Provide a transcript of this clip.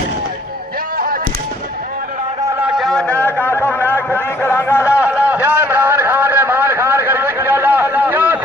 क्या इमरान खान, रहमान खान।